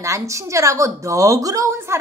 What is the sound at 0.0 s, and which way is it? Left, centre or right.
A woman's voice, right.